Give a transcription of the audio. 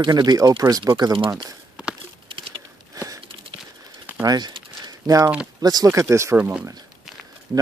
Going to be Oprah's book of the month. Right? Now, let's look at this for a moment.